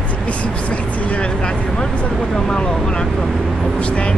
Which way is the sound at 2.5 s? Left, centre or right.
Centre.